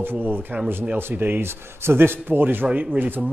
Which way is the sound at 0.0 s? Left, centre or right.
Right.